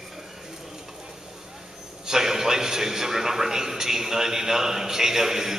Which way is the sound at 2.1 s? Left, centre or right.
Centre.